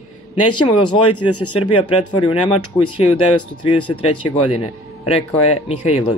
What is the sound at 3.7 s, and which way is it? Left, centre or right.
Speech, left.